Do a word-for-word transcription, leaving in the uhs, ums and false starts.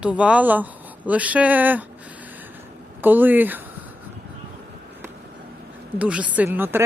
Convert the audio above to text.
Готувала лише коли дуже сильно треба.